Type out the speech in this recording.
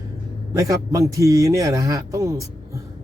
นะครับบางทีเนี่ยนะฮะต้อง